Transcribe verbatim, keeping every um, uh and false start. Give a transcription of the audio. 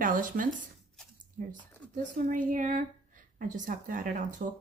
Embellishments. Here's this one right here. I just have to add it onto a